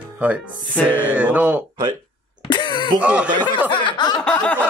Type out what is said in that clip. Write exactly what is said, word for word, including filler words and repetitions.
はい。せーの。はい。僕の大作戦。